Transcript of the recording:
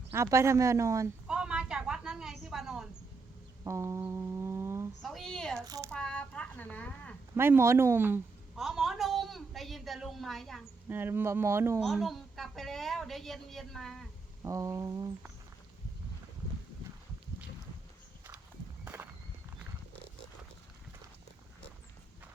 เอาไปทำไมนอน ก็มาจากวัดนั้นไงที่วานอน อ๋อ เก้าอี้อะโซฟาพระน่ะนะ ไม่หมอหนุ่ม อ๋อหมอหนุ่มได้ยินแต่ลุงมายัง หมอหนุ่ม หมอหนุ่มกลับไปแล้ว เดี๋ยวเย็นเย็นมา อ๋อ